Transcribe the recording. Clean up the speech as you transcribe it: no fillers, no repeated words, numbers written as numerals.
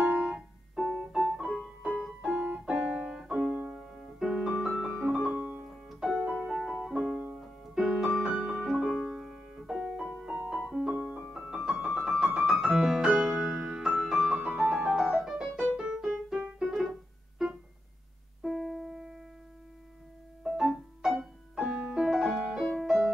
(no speech)